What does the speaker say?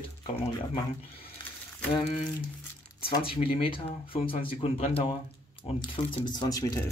Kann man noch nicht abmachen. 20 mm, 25 Sekunden Brenndauer und 15 bis 20 Meter.